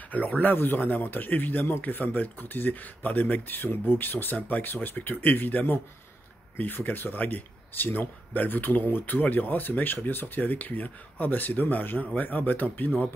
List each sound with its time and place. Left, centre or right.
0.1 s speech: left